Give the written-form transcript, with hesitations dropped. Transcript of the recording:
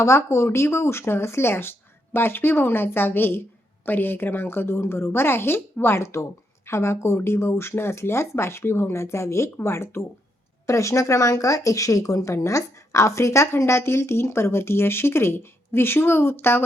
हवा कोरडी व उष्ण असल्यास बाष्पीभवनाचा वेग, पर्याय क्रमांक 2 बरोबर आहे, वाढतो. हवा कोरडी व उष्ण असल्यास बाष्पीभवनाचा वेग वाढतो. प्रश्न क्रमांक 149. आफ्रिका खंडातील तीन पर्वतीय शिखरे विषुववृत्तावर.